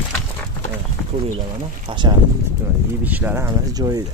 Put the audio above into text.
Ko'ringlar mana, hasharni yutibdi mana, yeb ichishlari hammasi joyida.